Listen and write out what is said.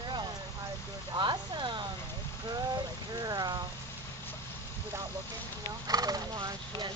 Awesome. Good girl. Without looking, you know? Good Marshall.